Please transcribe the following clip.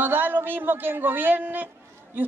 No da lo mismo quien gobierne.